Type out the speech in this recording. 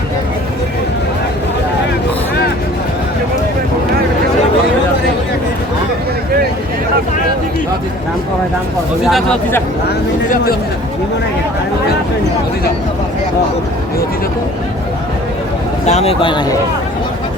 দামে কয় না।